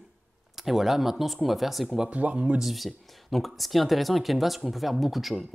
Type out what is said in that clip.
Et voilà, maintenant ce qu'on va faire, c'est qu'on va pouvoir modifier. Donc ce qui est intéressant avec Canva, c'est qu'on peut faire beaucoup de choses.